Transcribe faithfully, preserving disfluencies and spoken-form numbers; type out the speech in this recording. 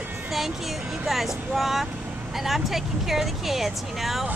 Thank you. You guys rock. And I'm taking care of the kids, you know.